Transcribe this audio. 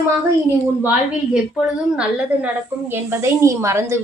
இனி உன் வாழ்வில் எப்பொழுதும் நல்லது நடக்கும் என்பதை நீ மறந்து.